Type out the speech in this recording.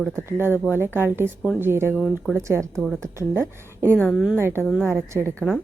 കൊടുത്തിട്ടുണ്ട്. അതുപോലെ 1/4 ടീസ്പൂൺ ജീരകവും കൂടെ ചേർത്ത് കൊടുത്തിട്ടുണ്ട്. ഇനി നന്നായിട്ടതൊന്ന് അരച്ചെടുക്കണം.